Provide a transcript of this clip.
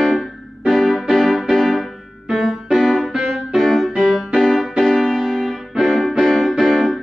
(no speech)